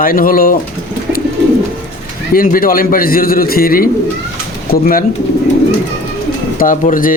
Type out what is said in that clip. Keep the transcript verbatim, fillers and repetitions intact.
Line হলো Inbreed Olympiad zero zero three Koopman. তারপর যে।